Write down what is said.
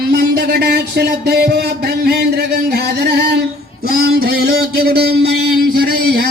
మందకటాక్షలబ్ధైవ బ్రహ్మేంద్ర గంగాధర త్వాం త్రైలోక్య కుటుంబీం.